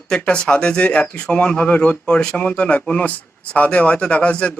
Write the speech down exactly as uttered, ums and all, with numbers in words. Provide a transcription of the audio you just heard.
প্রত্যেকটা ছাদে যে একই সমানভাবে রোদ পড়ে সেমন তো নয়, কোনো ছাদে হয়তো দেখা যাচ্ছে।